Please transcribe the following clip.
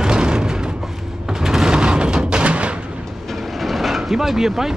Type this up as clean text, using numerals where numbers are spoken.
He might be a bike